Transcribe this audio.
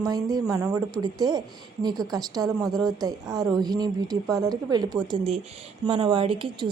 ఏమైంది? మనవడు పుడితే నీకు కష్టాలు మొదలవుతాయి. ఆ రోహిణి బ్యూటీ పార్లర్కి వెళ్ళిపోతుంది. మన వాడికి.